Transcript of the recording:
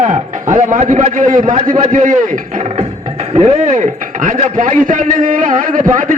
அத மாத்தி மாத்தி வை, மாத்தி மாத்தி வை. ஏய், அந்த பாகிஸ்தான் ஆளுங்க பாத்து.